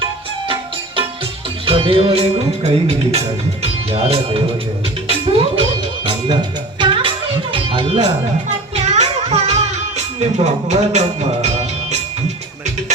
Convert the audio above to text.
ಕಡೆಯವರೆಗೂ ಕೈ ಹಿಡಿತಾಳೆ. ಯಾರ ದೇವತೆ? ಭೂಮಿ. ಅಲ್ಲ. ಕಾಮಧೇನು. ಅಲ್ಲ. ಮತ್ಯಾರಪ್ಪ? ನಿಮ್ಮ ಅಮ್ಮ ನಮ್ಮ.